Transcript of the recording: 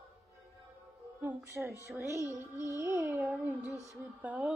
I'm so sweet. Yeah, I'm just sweet.